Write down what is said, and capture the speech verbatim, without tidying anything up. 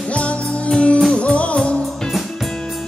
Can you hold?